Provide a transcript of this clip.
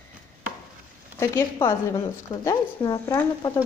Так як пазли воно складається, на правильно.